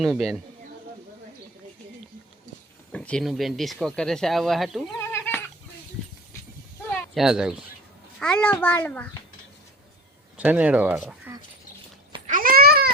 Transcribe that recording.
જીનુબેન, જીનુબેન disco કરે છે આવવા હાટું. ક્યાં જવું? હાલો વાળવા. સનેડો વાળો. હાલો.